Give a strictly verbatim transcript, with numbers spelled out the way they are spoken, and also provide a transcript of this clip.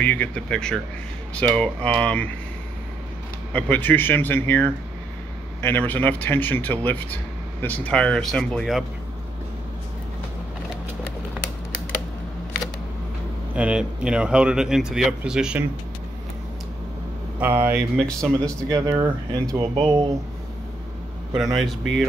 You get the picture. So um, I put two shims in here, and there was enough tension to lift this entire assembly up. And it, you know, held it into the up position. I mixed some of this together into a bowl, put a nice bead